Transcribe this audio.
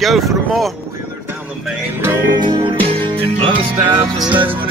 Go for tomorrow. Down the main road and bust out the.